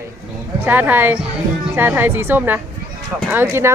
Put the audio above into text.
ชาไทย ชาไทยสีส้มนะ เอากินน้ำ